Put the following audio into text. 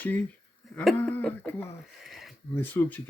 А, клас. Не супчики.